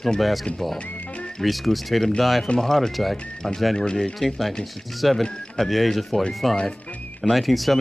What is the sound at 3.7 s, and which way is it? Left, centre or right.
Speech, centre.